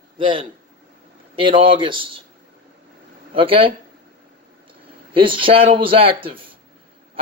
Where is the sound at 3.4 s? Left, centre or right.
Right.